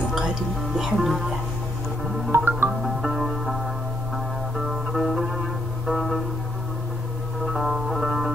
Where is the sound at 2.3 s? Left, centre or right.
Right.